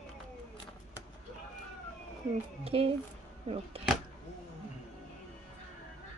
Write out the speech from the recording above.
이렇게, 이렇게.